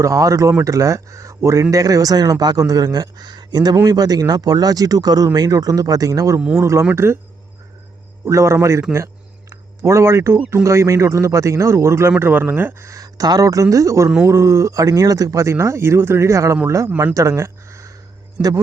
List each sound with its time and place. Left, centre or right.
0.0 s a man's voice: right
3.8 s speech: right
6.6 s speech: right
8.2 s speech: right
12.2 s a man's voice: right
12.8 s speech: right
18.4 s a man's voice: centre